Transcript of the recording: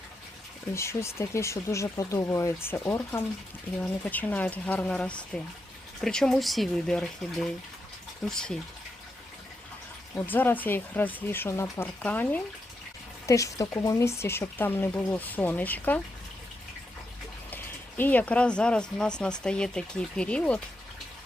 І щось таке, що дуже подобається орхам, і вони починають гарно рости. Причому усі види орхідей. Усі. От зараз я їх розвішу на паркані. Теж в такому місці, щоб там не було сонечка. І якраз зараз у нас настає такий період.